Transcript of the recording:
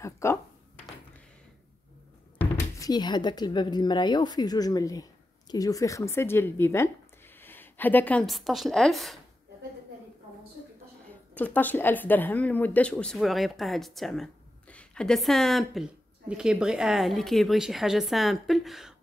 هكا فيه هذاك الباب ديال المراية وفيه جوج ملي كيجيو فيه خمسة ديال البيبان. هذا كان ب 16000، 13000 درهم لمدة أسبوع غيبقى هذا الثمن. هذا simple، اللي كيبغي شي حاجة simple.